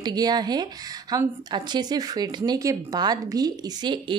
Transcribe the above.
गया है। हम अच्छे से फेंटने के बाद भी इसे।